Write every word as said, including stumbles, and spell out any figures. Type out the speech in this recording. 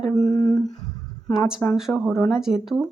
মাছ মাংস হলো না যেহেতু।